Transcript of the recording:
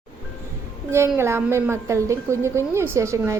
ഞങ്ങൾ അമ്മയും മക്കളുടെയും കുഞ്ഞു കുഞ്ഞു വിശേഷങ്ങളായിട്ട്.